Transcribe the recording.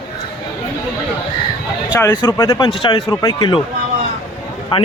40 रुपये ते 45 रुपये किलो. आणि.